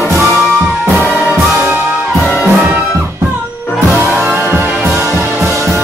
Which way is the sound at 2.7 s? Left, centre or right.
Right.